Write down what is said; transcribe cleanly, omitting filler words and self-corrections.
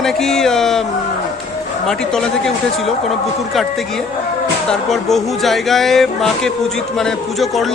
নাকি মাটির তলা থেকে উঠেছিল কোনো পুকুর কাটতে গিয়ে। তারপর বহু জায়গায় মাকে পুজো করলে।